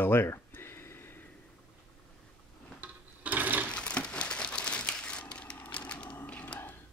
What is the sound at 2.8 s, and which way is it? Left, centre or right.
Sewing machine, right.